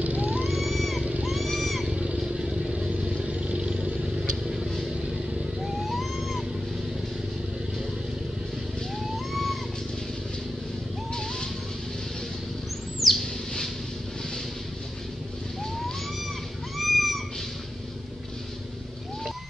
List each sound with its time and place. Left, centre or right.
0.0 s vehicle: right
0.5 s vehicle: centre
2.1 s vehicle: right
2.7 s vehicle: right
5.6 s vehicle: centre
9.1 s a sound: centre
13.0 s owl: centre
16.7 s cat: centre